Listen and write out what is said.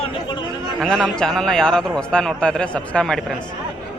ಹಂಗೆ ನಮ್ಮ ಚಾನಲ್ನ ಯಾರಾದರೂ ಹೊಸ್ದಾಗಿ ನೋಡ್ತಾ ಇದ್ರೆ ಸಬ್ಸ್ಕ್ರೈಬ್ ಮಾಡಿ ಫ್ರೆಂಡ್ಸ್.